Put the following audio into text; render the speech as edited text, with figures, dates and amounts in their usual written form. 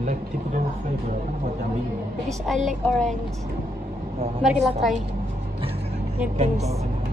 Like typical flavor. What I mean. Because I like orange. Mari kita try. Yang things.